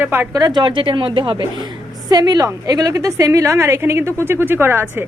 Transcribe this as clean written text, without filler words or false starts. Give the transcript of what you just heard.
Part করা, জর্জেটের মধ্যে হবে, সেমি লং। এগুলো কিন্তু সেমি লং, আর এখানে কিন্তু কুচি কুচি করা আছে।